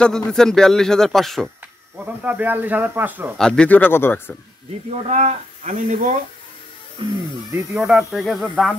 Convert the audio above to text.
তো দিচ্ছেন 42,500। প্রথমটা 42,500। আর দ্বিতীয়টা কত রাখছেন? দ্বিতীয়টা আমি নিব, দ্বিতীয়টার প্যাকেজের দাম।